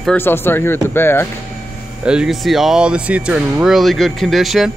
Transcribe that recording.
First, I'll start here at the back. As you can see, all the seats are in really good condition.